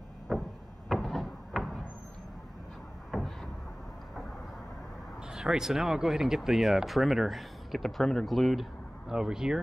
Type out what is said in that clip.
All right, so now I'll go ahead and get the perimeter glued over here.